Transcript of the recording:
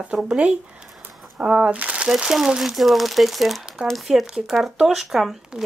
Рублей. Затем увидела вот эти конфетки картошка.